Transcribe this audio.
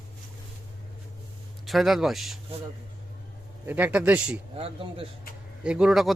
6 দাঁত বয়স। 6 দাঁত। এটা একটা দেশি। একদম দেশি। এই গরুটা।